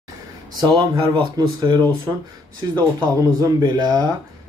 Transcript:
Salam, hər vaxtınız xeyir olsun. Siz də otağınızın belə.